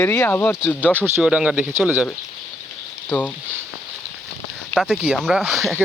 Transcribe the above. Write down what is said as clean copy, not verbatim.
পেরিয়ে আবার যশোর চুয়াডাঙ্গার দিকে চলে যাবে। তো তাতে কি আমরা।